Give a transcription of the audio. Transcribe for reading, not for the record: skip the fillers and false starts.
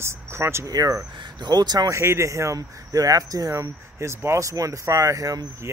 Crunching era. The whole town hated him. They were after him. His boss wanted to fire him. He